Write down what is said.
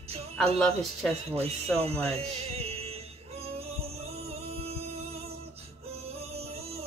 I love his chest voice so much.